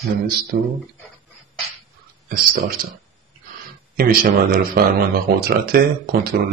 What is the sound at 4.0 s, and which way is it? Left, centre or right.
Speech, right.